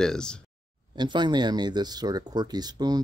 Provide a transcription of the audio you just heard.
Is. And finally, I made this sort of quirky spoon.